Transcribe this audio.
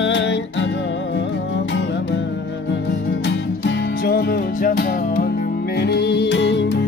Ado bo'laman. Jonu jahonim mening.